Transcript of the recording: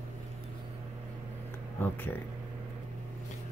Okay.